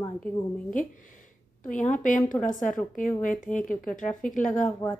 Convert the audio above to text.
आगे घूमेंगे। तो यहाँ पे हम थोड़ा सा रुके हुए थे क्योंकि ट्रैफिक लगा हुआ।